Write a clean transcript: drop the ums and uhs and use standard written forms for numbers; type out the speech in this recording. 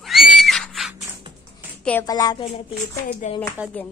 Kaya pala ako na tito, eh, dahil nakaganyan.